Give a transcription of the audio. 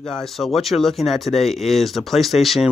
Guys, so what you're looking at today is the PlayStation